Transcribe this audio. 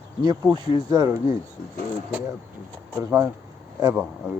Nie puścili zero, nic. To ja rozmawiam, Ewa.